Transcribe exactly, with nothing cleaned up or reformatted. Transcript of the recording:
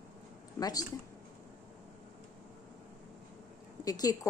Бачите? Який